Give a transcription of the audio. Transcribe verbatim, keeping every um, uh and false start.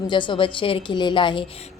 तुमच्यासोबत शेअर केलेला आहे.